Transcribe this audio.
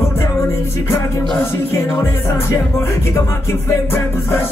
따윈 인식하기 무식해 너네 산재벌 기가 막힌 fake rappers.